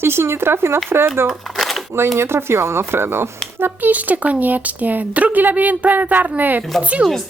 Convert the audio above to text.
Jeśli nie trafię na Fredo. No i nie trafiłam na Fredo. Napiszcie koniecznie. Drugi labirynt planetarny. Chyba Pciu.